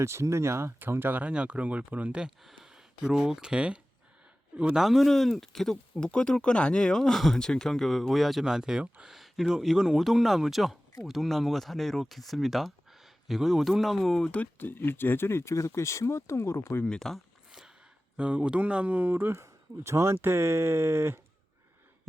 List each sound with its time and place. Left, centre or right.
0.0 s speech: right
0.8 s speech: right
1.2 s speech: right
2.4 s speech: centre
4.7 s speech: centre
5.7 s speech: centre
9.1 s speech: centre
14.6 s speech: left
16.8 s speech: centre
18.2 s speech: centre; by 21.2 s right